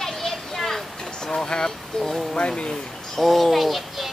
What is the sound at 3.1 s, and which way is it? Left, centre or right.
Speech, centre.